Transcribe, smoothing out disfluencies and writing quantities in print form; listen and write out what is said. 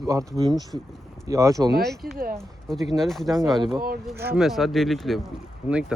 Artık büyümüş, ağaç olmuş. Belki de. Ötekiler de fidan galiba. Orada daha Şu mesela delikli. Bunu ilk defa.